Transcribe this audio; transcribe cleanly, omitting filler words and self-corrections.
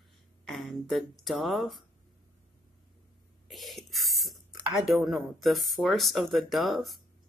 And the dove, I don't know, the force of the dove.